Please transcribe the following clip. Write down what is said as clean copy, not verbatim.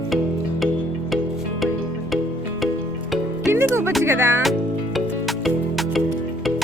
కిందికి ఊపొచ్చు కదా.